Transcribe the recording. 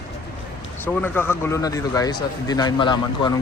So nagkakagulo na dito guys at hindi namin malaman kung anong